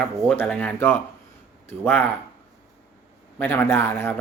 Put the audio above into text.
โอ้แต่ละงานก็ ถือว่า ไม่ธรรมดานะครับ